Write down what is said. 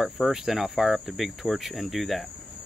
First, then I'll fire up the big torch and do that.